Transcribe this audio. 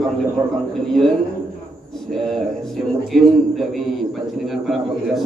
Panglipur Pangghâliyân, sè mungkin dari panjhennengngan para pemirsa.